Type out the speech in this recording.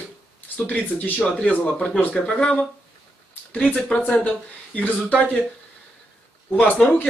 130 еще отрезала партнерская программа, 30%. И в результате у вас на руки